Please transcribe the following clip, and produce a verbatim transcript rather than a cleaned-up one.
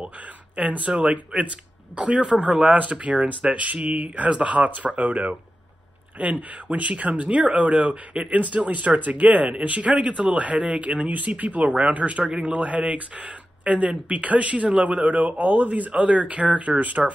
And so, like, it's clear from her last appearance that she has the hots for Odo. And when she comes near Odo, it instantly starts again. And she kind of gets a little headache, and then you see people around her start getting little headaches. And then because she's in love with Odo, all of these other characters start